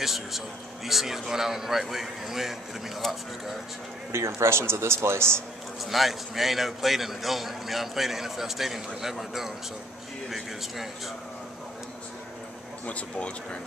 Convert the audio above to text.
History. So these seniors going out on the right way and win, it'll mean a lot for these guys. What are your impressions of this place? It's nice. I mean, I ain't never played in a dome. I mean, I played in NFL stadiums, but never a dome, so it'll be a good experience. What's the bowl experience?